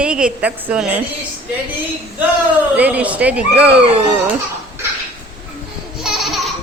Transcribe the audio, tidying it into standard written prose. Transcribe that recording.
થઈ ગઈ તકસુની. Steady go. Ready steady go.